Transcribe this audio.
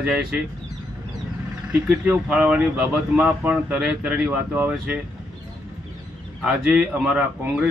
જાય છે. ટિકિટો ફાળવવાની બાબતમાં પણ તરહ તરહની વાતો આવે છે. આજે અમારા કોંગ્રેસ